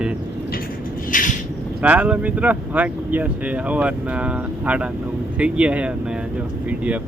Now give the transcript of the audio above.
ચાલો મિત્રો, વાગી ગયા છે સવારના 9:30 થઈ ગયા છે અને જો વિડીયો.